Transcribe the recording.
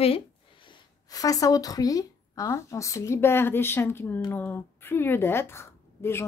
Face à autrui, hein, on se libère des chaînes qui n'ont plus lieu d'être, des gens.